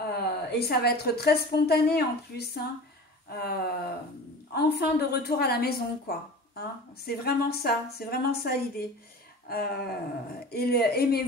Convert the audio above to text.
Et ça va être très spontané en plus. Hein. Enfin de retour à la maison, quoi. Hein. C'est vraiment ça l'idée. Et aimez.